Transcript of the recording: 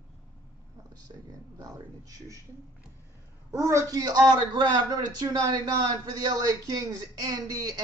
Tyler Seguin, Valeri Nichushkin. Rookie autograph number 299 for the LA Kings, Andy